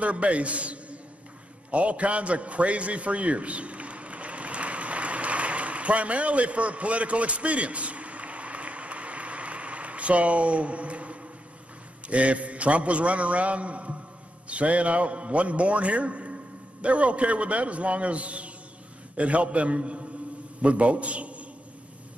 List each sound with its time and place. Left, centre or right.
0.0 s a man's voice: right
1.7 s a sound: right
12.1 s a man's voice: right